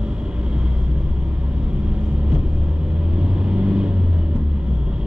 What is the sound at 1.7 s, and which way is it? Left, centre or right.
Vehicle, right.